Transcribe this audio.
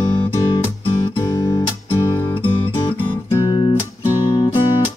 (no speech)